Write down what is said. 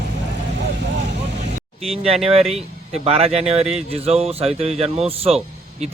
3 जानेवारी ते 12 जानेवारी जिजाऊ सावित्री जन्मोत्सव.